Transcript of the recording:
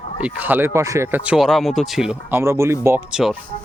এই খালের পাশে একটা চড়া মতো ছিল, আমরা বলি বকচর।